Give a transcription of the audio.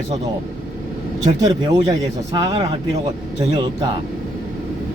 대해서도 절대로 배우자에 대해서 사과를 할 필요가 전혀 없다.